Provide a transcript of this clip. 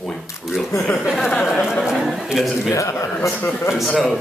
Point real quick. He doesn't mince words. And so